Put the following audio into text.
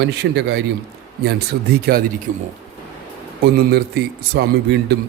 മനുഷ്യന്റെ കാര്യം ഞാൻ ശ്രദ്ധിക്കാതിരിക്കുമോ? ഒന്ന് നിർത്തി സ്വാമി വീണ്ടും.